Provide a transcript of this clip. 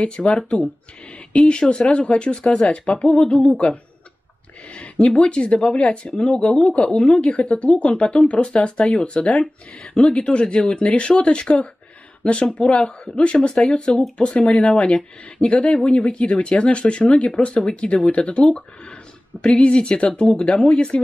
Во рту. И еще сразу хочу сказать по поводу лука. Не бойтесь добавлять много лука. У многих этот лук, он потом просто остается, да? Многие тоже делают на решеточках, на шампурах. В общем, остается лук после маринования. Никогда его не выкидывайте. Я знаю, что очень многие просто выкидывают этот лук. Привезите этот лук домой, если вы